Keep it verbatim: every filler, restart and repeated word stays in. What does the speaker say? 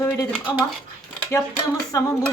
Söyledim ama yaptığımız zaman bu.